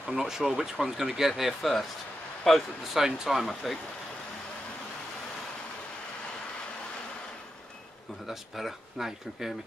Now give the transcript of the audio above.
I'm not sure which one's going to get here first. Both at the same time, I think. Oh, that's better. Now you can hear me.